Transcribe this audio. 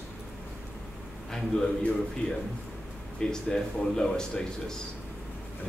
Anglo-European, it's therefore lower status. And